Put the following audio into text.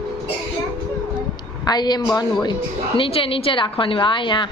આ એમ બંધ હોય, નીચે નીચે રાખવાની હોય. આ અહીંયા.